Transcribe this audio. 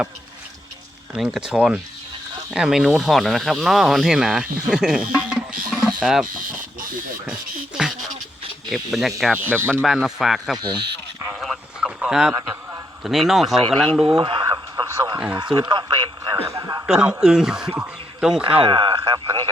อันนี้กระชอน เมนูทอดนะครับเนาะวันนี้นะ ครับ เก็บบรรยากาศแบบบ้านๆมาฝากครับผม ครับ ตอนนี้น้องเขากำลังดู ต้มส้ม สูตร ต้มเป็ดนะครับ ต้มอึ่ง ต้มข้าว ครับตอนนี้